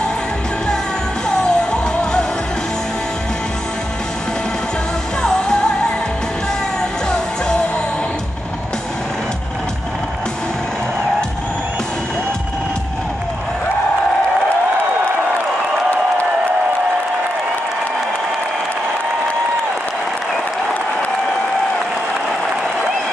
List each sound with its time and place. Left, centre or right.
1.3 s music: centre
5.2 s music: centre